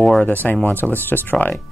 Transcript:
Or the same one, so let's just try.